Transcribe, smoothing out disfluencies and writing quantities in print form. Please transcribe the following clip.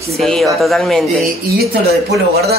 Sí, totalmente. Y esto después lo guardás.